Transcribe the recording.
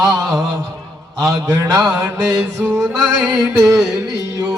આગણાને સુનાઈ ડેલીઓ.